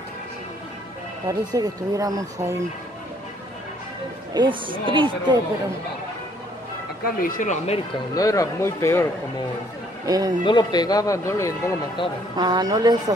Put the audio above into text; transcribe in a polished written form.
Parece que estuviéramos ahí. Es triste, pero... Acá lo hicieron América, no era muy peor, como... No lo pegaba, no lo mataba. Ah, no les